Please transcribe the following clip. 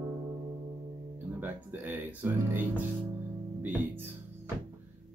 And then back to the A. So an 8 beat.